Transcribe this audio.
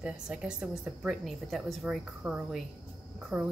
This, I guess there was the Brittany, but that was very curly.